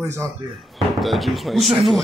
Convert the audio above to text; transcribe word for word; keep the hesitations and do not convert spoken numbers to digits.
Out there. Hope that juice makes you feel.